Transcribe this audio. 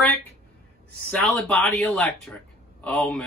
Solid body electric. Oh man.